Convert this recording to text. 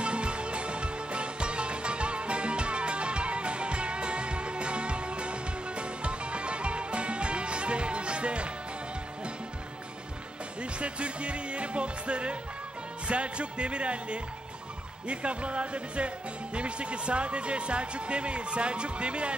İşte Türkiye'nin yeni popstarı Selçuk Demirelli. İlk haftalarda bize demişti ki sadece Selçuk demeyin, Selçuk Demirelli.